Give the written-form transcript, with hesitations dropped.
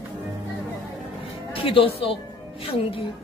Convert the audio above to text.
기도 속 향기.